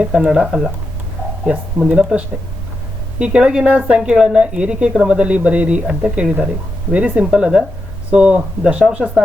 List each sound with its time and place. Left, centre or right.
0.0 s a woman's voice: centre
2.0 s a woman's voice: centre